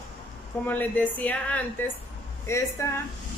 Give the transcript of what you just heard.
Como les decía antes, esta